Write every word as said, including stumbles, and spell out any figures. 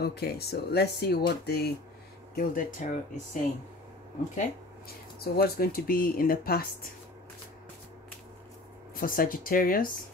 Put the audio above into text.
Okay, so let's see what the Gilded Tarot is saying. Okay, so what's going to be in the past for Sagittarius?